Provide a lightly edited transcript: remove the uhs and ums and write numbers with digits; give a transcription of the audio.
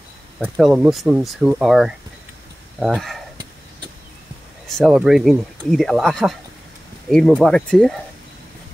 My fellow Muslims who are celebrating Eid al-Adha, Eid Mubarak to you.